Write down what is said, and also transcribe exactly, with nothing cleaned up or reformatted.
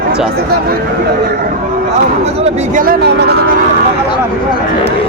আচ্ছা। বিকেলে না।